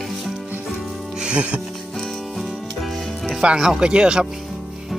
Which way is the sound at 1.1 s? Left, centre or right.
Centre.